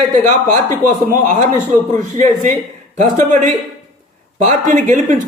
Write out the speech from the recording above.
నిజాయితీగా పార్టీ కోసము అహర్నిశలు కృషి చేసి కష్టపడి పార్టీని గెలిపించు.